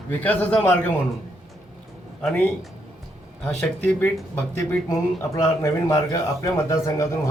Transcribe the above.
विकासाचा मार्ग म्हणून आणि हा शक्तिपीठ भक्तिपीठ म्हणून आपला नवीन मार्ग आपल्या मतदारसंघातून.